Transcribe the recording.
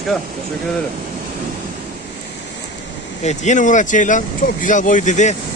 Teşekkür ederim. Evet, yine Murat Ceylan çok güzel boy dedi.